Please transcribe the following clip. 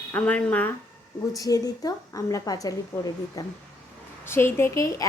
আমার মা গুছিয়ে দিত, আমরা পাঁচালি পরে দিতাম। সেই থেকেই।